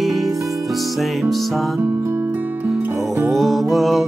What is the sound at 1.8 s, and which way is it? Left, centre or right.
Music, right.